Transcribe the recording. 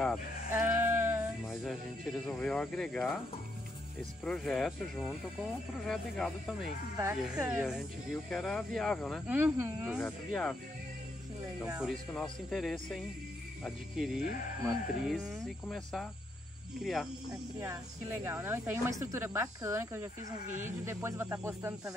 Gado. Mas a gente resolveu agregar esse projeto junto com o projeto de gado também. Bacana. E a gente viu que era viável, né? Projeto viável. Que legal. Então por isso que o nosso interesse é em adquirir matrizes e começar a criar. A criar. Que legal, não? E tem uma estrutura bacana que eu já fiz um vídeo, depois vou estar postando também.